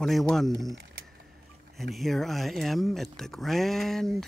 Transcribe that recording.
21, and here I am at the Grand